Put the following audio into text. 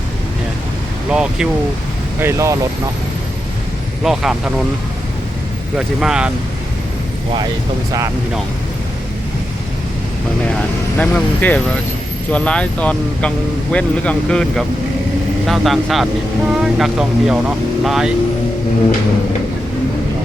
เนี่ย รอคิว เอ้ย รอรถเนาะ รอข้ามถนน เพื่อสิมาไหว้ตรงศาลพี่น้อง เบิ่งแน่ฮะ ในเมืองกรุงเทพส่วนหลายตอนกลางเว็นหรือกลางคืนกับชาวต่างชาตินี่หลาย นักท่องเที่ยวเนาะ หลาย